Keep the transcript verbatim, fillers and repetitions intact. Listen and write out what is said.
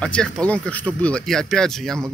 О тех поломках, что было. И опять же, я могу